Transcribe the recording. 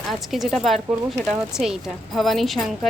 আজকে যেটা বার করব সেটা হচ্ছে এইটা, ভবানী শঙ্কর।